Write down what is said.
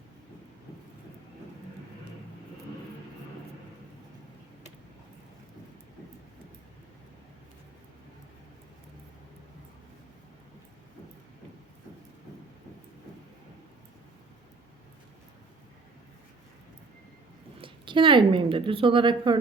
Kenar ilmeğimi de düz olarak ördüm.